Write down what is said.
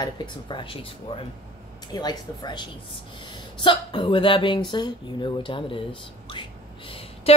To pick some freshies for him. He likes the freshies. So, with that being said, you know what time it is.